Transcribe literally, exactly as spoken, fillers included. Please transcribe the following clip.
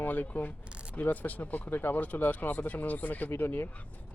আলাইকুম, লিবাস ফ্যাশনের পক্ষ থেকে আবারও চলে আসলাম আপনাদের সামনে নতুন একটা ভিডিও নিয়ে।